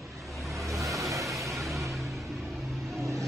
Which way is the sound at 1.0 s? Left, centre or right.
Right.